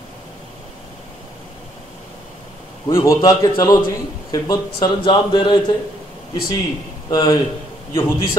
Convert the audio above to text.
कोई होता कि चलो जी खिदमत सरंजाम दे रहे थे किसी यहूदी।